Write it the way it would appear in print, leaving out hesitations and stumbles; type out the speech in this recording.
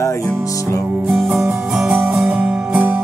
Dying slow.